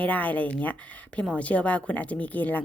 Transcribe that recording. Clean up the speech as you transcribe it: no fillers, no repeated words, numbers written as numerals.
ได้อะไรอย่างเงี้ย พี่หมอเชื่อว่าคุณอาจจะมีเกณฑ์ลัง